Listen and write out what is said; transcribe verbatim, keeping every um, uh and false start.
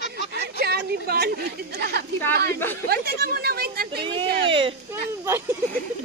Chubby Bunny. Chubby Bunny. Wait, teka muna, wait. Antay mo siya. Three.